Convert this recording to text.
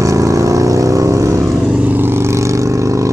(no speech)